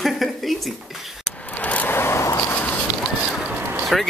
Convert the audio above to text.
Easy. Three.